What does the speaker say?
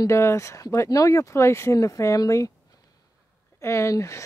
Does, but know your place in the family and